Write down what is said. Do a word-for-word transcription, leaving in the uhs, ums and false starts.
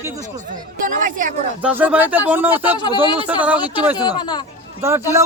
কি দোষ করছে? যাদের বাড়িতে বন্যা উঠছে, জল উঠছে, তারাও কিচ্ছু পাইছে না। যারা টিলা।